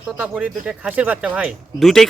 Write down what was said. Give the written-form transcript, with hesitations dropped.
তোতাপুরি দুটো খাসির বাচ্চা ভাই। দুইটাই।